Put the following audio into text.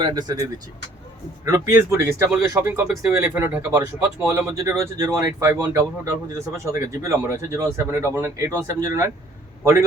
অ্যাড্রেসটা দিয়ে দিচ্ছি। এটা হলো PS boutique, Eastern shopping complex, new Elephant, Dhaka 1205। Mobile নম্বর যেটা রয়েছে 01851444407, সাথে জিপে নম্বর রয়েছে 01789981709। হোল্ডিং।